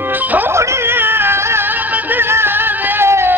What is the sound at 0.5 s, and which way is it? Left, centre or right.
Music, right.